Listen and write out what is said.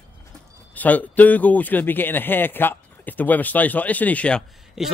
So Dougal's going to be getting a haircut if the weather stays like this, isn't he, Shell? He's